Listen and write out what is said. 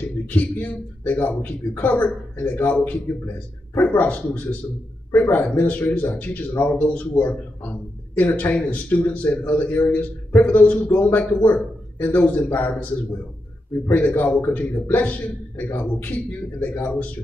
To keep you, that God will keep you covered, and that God will keep you blessed. Pray for our school system. Pray for our administrators, our teachers, and all of those who are entertaining students in other areas. Pray for those who've gone back to work in those environments as well. We pray that God will continue to bless you, that God will keep you, and that God will strengthen.